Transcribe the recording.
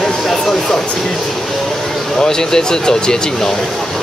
王伟星这次走捷径哦。